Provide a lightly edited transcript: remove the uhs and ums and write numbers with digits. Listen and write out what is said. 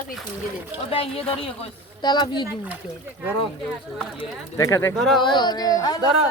দেখা দেখা। ধরো।